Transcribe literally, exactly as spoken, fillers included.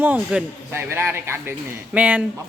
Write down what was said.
โมงขึ้น ใช้เวลาในการดึงนี่ แมน